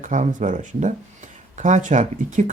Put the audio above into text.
K'mız var başında. K çarpı 2K.